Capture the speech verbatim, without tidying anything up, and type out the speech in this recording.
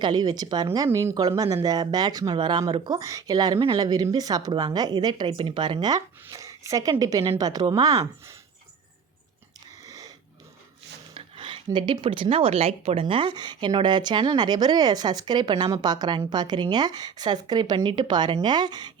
கழுவி வச்சு பாருங்கள். மீன் குழம்பு அந்தந்த பேட் ஸ்மெல் வராமல் இருக்கும். எல்லாருமே நல்லா விரும்பி சாப்பிடுவாங்க. இதை ட்ரை பண்ணி பாருங்கள். செகண்ட் டிப் என்னென்னு பார்த்துருவோமா? இந்த டிப் பிடிச்சிருந்தா ஒரு லைக் போடுங்க. என்னோடய சேனல் நிறைய பேர் சப்ஸ்கிரைப் பண்ணாமல் பார்க்குறாங்க பார்க்குறீங்க. சப்ஸ்கிரைப் பண்ணிவிட்டு பாருங்கள்.